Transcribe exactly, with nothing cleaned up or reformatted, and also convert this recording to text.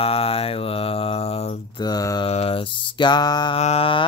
I love the sky.